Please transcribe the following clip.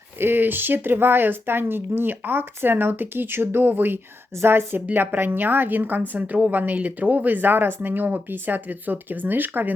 Ще триває останні дні акція на отакий чудовий засіб для прання. Він концентрований літровий. Зараз на нього 50% знижка. Він